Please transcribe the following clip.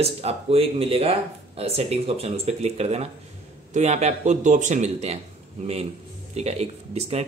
Just आपको एक मिलेगा सेटिंग्स का ऑप्शन, उस पर क्लिक कर देना। तो यहाँ पे आपको दो ऑप्शन मिलते हैं मेन, ठीक है, एक डिस्कनेक्ट।